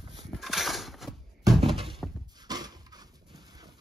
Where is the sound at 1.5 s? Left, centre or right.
Centre.